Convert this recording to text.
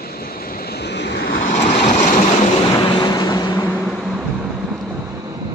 (no speech)